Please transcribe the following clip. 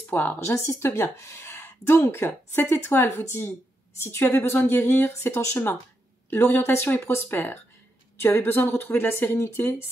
Espoir. J'insiste bien. Donc, cette étoile vous dit, si tu avais besoin de guérir, c'est en chemin. L'orientation est prospère. Tu avais besoin de retrouver de la sérénité,